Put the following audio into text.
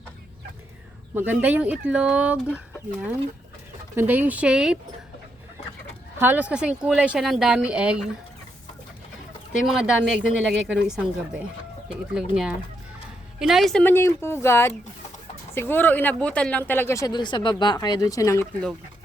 Maganda yung itlog. Ayan. Maganda yung shape. Halos kasing kulay siya ng dummy egg. Ito yung mga dummy egg na nilagay ko nung isang gabi. Ito yung itlog niya. Inayos naman niya yung pugad. Siguro inabutan lang talaga siya dun sa baba, kaya dun siya ng itlog.